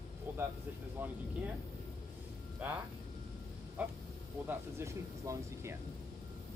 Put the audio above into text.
Hold that position as long as you can. Back, up, hold that position as long as you can.